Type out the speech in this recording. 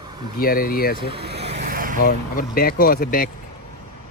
গিয়ারের ইয়ে আছে, হর্ন, আবার ব্যাকও আছে, ব্যাক।